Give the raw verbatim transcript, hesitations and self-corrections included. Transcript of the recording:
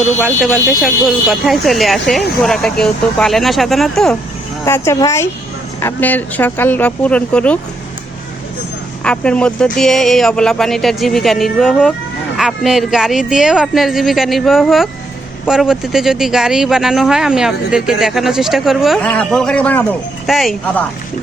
গরু পালতে পালতে সব গরুর কথাই চলে আসে, ঘোড়াটা কেউ তো পালে না সাধারণত। তা আচ্ছা ভাই, আপনার সকাল পূরণ করুক, আপনার মধ্য দিয়ে এই অবলা পানিটার জীবিকা নির্বাহ হোক, আপনার গাড়ি দিয়েও আপনার জীবিকা নির্বাহ হোক। পরবর্তীতে যদি গাড়ি বানানো হয় আমি আপনাদেরকে দেখানোর চেষ্টা করব। হ্যাঁ, বড় গাড়ি বানাবো। তাই আবার।